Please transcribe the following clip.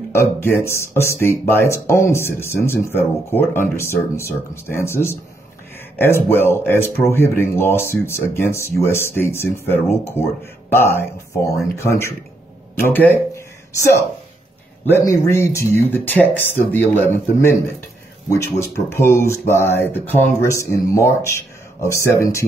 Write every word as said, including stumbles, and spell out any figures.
Against a state by its own citizens in federal court under certain circumstances, as well as prohibiting lawsuits against U S states in federal court by a foreign country. Okay? So, let me read to you the text of the eleventh Amendment, which was proposed by the Congress in March of seventeen.